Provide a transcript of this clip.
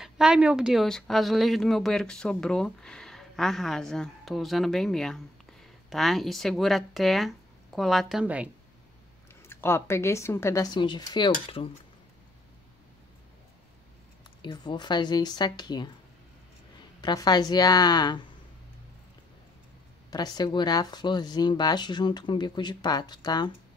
Ai, meu Deus, azulejo do meu banheiro que sobrou. Arrasa. Tô usando bem mesmo, tá? E segura até colar também. Ó, peguei esse um pedacinho de feltro. E vou fazer isso aqui. Pra segurar a florzinha embaixo junto com o bico de pato, tá?